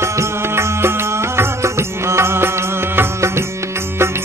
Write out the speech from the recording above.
(no speech)